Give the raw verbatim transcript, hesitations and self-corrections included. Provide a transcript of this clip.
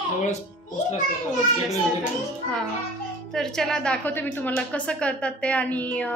जवळच पोचलं असतं. पोहोचलं असतं. हां, तर चला, दाखवते मी तुम्हाला कसं करतात ते आणि.